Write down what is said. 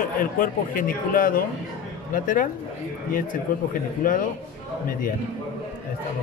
El cuerpo geniculado lateral y este es el cuerpo geniculado medial. Ahí estamos.